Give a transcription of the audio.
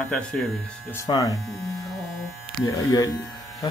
Not that serious. It's fine. No. Yeah.